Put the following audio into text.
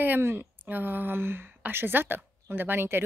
Așezată undeva în interior.